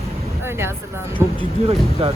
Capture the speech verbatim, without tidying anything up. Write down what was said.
Öyle hazırlandım. Çok ciddi rakipler.